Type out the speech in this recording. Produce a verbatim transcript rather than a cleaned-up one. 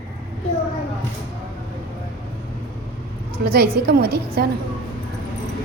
तुला जायचंय का मध्ये? जा ना.